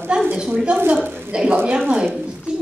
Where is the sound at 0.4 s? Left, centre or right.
Centre.